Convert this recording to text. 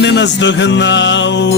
Не наздогнав.